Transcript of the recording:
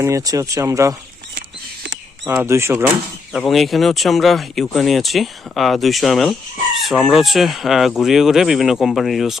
নিয়েছি হচ্ছে আমরা 200 গ্রাম, এবং এইখানে হচ্ছে আমরা ইউকা নিয়েছি 200 ml। So আমরা হচ্ছে ঘুরিয়ে ঘুরিয়ে বিভিন্ন কোম্পানির ইউজ।